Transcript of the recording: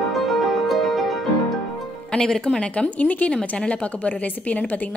அனைவருக்கும் வணக்கம். இன்றைக்கி நம்ம சேனலில் பார்க்க போகிற ரெசிபி என்னென்னு பார்த்தீங்கன்னா,